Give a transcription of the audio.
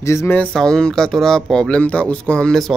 जिसमें साउंड का थोड़ा प्रॉब्लम था, उसको हमने।